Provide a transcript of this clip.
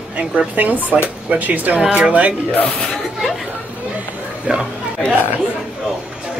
And grip things like what she's doing with your leg. Yeah. Yeah. Yeah.